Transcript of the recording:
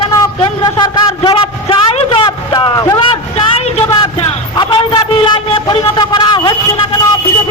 কেন কেন্দ্র সরকার জবাব চাই, জবাব দাও। জবাব চাই, জবাব দাও। অবৈধ বিল আইনে পরিণত করা হচ্ছে না কেন? বিজেপি।